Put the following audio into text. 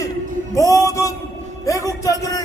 모든 애국자들을.